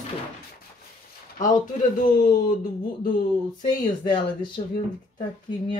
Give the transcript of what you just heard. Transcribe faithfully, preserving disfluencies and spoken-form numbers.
A altura do, do, do seios dela, deixa eu ver onde que tá aqui minha...